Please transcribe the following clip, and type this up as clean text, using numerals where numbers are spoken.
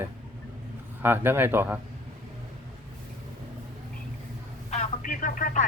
ค่ะแล้วไงต่อคะ คุณพี่เพื่อตัด